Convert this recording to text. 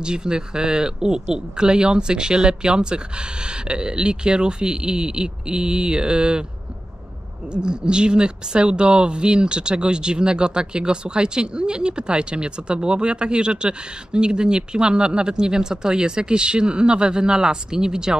Dziwnych, klejących się, lepiących likierów i dziwnych pseudowin czy czegoś dziwnego takiego. Słuchajcie, nie pytajcie mnie, co to było, bo ja takiej rzeczy nigdy nie piłam, nawet nie wiem, co to jest. Jakieś nowe wynalazki, nie widziałam.